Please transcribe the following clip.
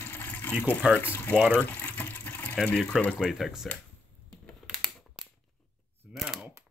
Equal parts water and the acrylic latex there. So now,